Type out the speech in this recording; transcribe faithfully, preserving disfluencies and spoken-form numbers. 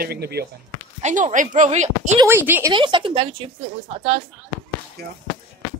Even gonna be open. I know, right, bro? We, you know, wait, is that your second bag of chips with hot sauce? Yeah.